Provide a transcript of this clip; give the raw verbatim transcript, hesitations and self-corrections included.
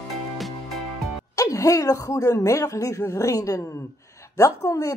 Een hele goede middag, lieve vrienden. Welkom weer.